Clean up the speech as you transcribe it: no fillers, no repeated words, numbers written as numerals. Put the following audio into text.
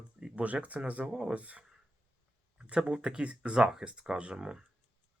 Боже, як це називалось? Це був такий захист, скажімо.